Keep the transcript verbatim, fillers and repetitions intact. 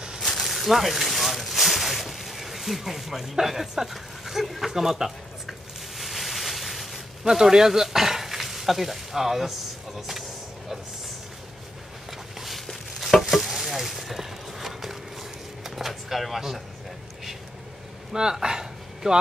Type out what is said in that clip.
まあほんまに長い。捕まった。まあとりあえず買ってきた。あ、あざっす、あざっす、あざっす。長いっす。疲れました、さすがに。まあ。